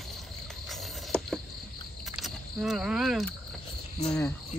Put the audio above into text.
Nè.